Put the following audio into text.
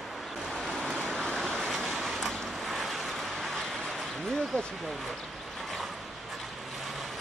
Niye kaçacağım ben?